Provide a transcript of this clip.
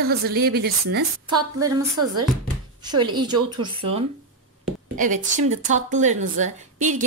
Hazırlayabilirsiniz. Tatlılarımız hazır. Şöyle iyice otursun. Evet, şimdi tatlılarınızı bir